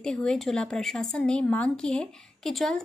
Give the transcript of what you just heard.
हुए जिला प्रशासन ने मांग की है कि जल्द।